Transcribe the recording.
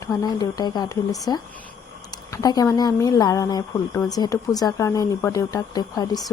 ধোৱা নাই, দেউতাই গা ধুই লৈছে। তাকে মানে আমি লাৰা নাই ফুলটো, যিহেতু পূজাৰ কাৰণে নিব, দেউতাক দেখুৱাই দিছোঁ।